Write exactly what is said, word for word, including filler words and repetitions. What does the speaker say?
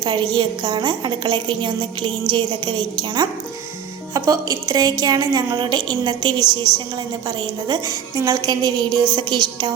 കഴുകി വെക്കുകയാണ്. അടുക്കളയൊക്കെ ഇനി ഒന്ന് ക്ലീൻ ചെയ്തൊക്കെ വെക്കണം. അപ്പോൾ ഇത്രയൊക്കെയാണ് ഞങ്ങളുടെ ഇന്നത്തെ വിശേഷങ്ങളെന്ന് പറയുന്നത്. നിങ്ങൾക്ക് എന്റെ വീഡിയോസൊക്കെ ഇഷ്ടം.